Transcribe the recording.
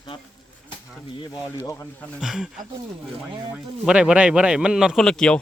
จะมีบอเหลือคันคันหนึง เอาตัวนี้ เหลือไหมเหลือไหม บ่ได้บ่ได้บ่ได้มันน็อตคนละเกลียว